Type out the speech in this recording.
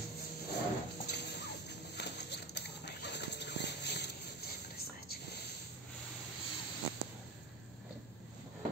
Красавчик.